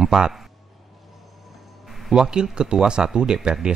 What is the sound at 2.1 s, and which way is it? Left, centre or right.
Speech, right.